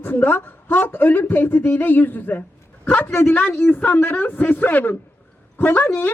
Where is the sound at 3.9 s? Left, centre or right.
Left.